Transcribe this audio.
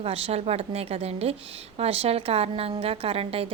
వర్షాలు పడుతున్నాయి కదండి. వర్షాల కారణంగా కరెంట్ అయితే.